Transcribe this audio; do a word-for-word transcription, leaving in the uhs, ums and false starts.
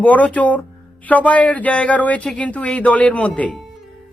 বড় চোর, সবাইয়ের জায়গা রয়েছে কিন্তু এই দলের মধ্যেই।